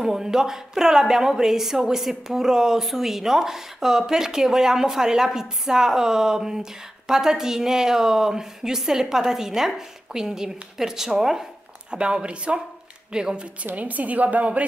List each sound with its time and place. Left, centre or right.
0.0 s a woman's voice: centre
11.9 s a woman's voice: centre
13.7 s a woman's voice: right